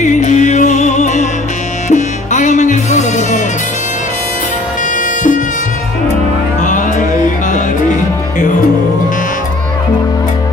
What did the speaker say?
Hágame en el coro, por favor. Ay, cariño.